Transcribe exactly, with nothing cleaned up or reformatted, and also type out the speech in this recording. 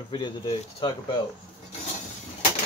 Video today to talk about.